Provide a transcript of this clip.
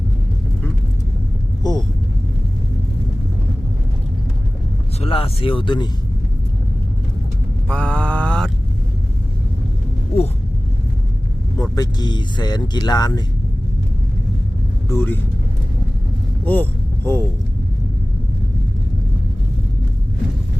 โอ้ โซลาร์เซลล์ตัวนี้ ปาด อู้ หมดไปกี่แสนกี่ล้านนี่ ดูดิ โอ้โห